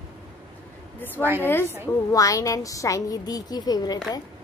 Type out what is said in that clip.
This one is Wine and Shine, ये दी की favourite है।